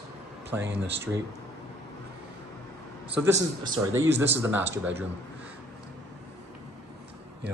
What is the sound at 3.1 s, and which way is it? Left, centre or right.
Speech, centre.